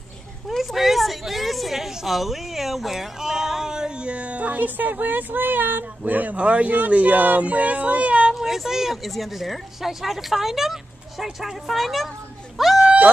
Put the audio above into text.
Where's Where is he? Where is he? Oh, Liam, where are you? He said, "Where's Liam? Where are you, Liam? Where's Liam? Where's Liam? Is he under there? Should I try to find him? Should I try to find him? Oh!